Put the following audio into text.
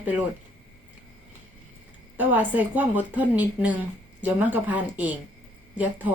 ไปโลด แต่ว่าใช้ความอดทนนิดนึง เดี๋ยวมันก็ผ่านเอง อย่าท้อ